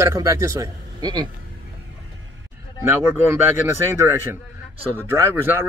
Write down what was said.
Gotta come back this way. Mm-mm. Now we're going back in the same direction. So the driver's not